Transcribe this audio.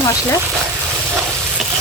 মশলা।